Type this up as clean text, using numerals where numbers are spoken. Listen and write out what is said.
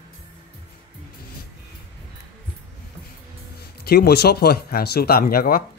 Thiếu mỗi shop thôi, hàng sưu tầm nha các bác.